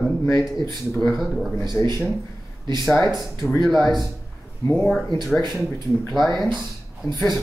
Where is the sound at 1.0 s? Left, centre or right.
Centre.